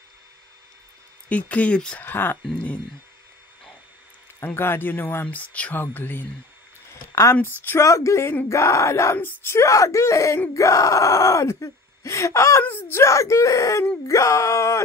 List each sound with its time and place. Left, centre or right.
1.3 s speech: centre
2.0 s speech: left
2.4 s speech: centre
4.6 s speech: left
7.1 s speech: left
9.1 s speech: left
12.6 s speech: left
13.0 s speech: left